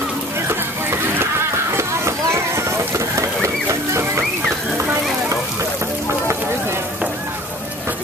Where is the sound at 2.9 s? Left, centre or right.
Right.